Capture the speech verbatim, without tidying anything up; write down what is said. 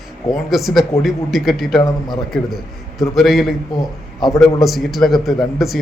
കോൺഗ്രസിൻ്റെ കൊടി കൂട്ടിക്കെട്ടിയിട്ടാണെന്ന് മറക്കരുത്. ത്രിപുരയിൽ ഇപ്പോൾ അവിടെയുള്ള സീറ്റിനകത്ത് രണ്ട് സീറ്റ്.